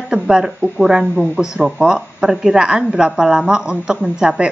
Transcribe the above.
Tebar ukuran bungkus rokok, perkiraan berapa lama untuk mencapai